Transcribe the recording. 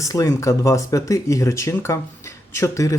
Кислинка 2 з 5 і гірчинка 4.